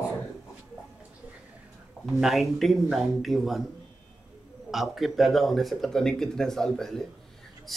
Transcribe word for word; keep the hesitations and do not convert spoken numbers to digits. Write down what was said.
Nineteen ninety one, आपके पैदा होने से पता नहीं कितने साल पहले।